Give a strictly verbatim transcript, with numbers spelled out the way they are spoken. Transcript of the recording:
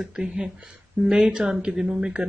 सकते हैं। नए चांद के दिनों में करना।